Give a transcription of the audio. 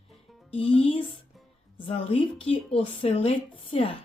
із заливки оселедця.